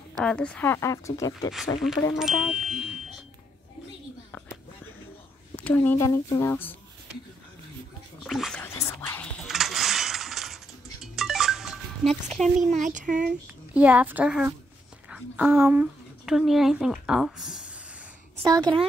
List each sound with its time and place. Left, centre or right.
0.2 s speech: centre
2.1 s music: centre
5.6 s speech: centre
8.3 s a sound: centre
12.5 s speech: right
13.7 s music: centre
15.0 s a woman's voice: centre
18.3 s a sound: centre